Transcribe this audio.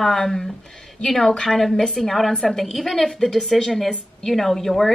you know, kind of missing out on something, even if the decision is, you know, yours.